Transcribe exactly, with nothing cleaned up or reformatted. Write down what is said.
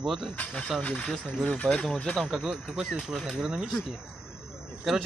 Работать, на самом деле, честно говорю. Поэтому что там, какой, какой следующий праздник? Агрономический? Короче,